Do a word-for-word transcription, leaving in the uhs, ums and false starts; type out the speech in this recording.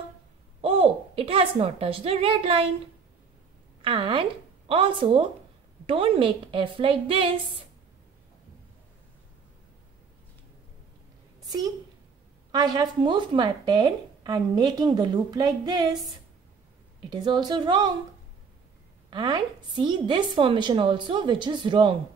Oh, it has not touched the red line. And also, don't make F like this. See, I have moved my pen and making the loop like this. It is also wrong. And see this formation also, which is wrong.